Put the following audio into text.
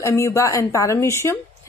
Amoeba and Paramecium.